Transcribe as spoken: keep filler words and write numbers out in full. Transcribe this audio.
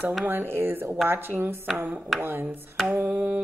Someone is watching someone's home.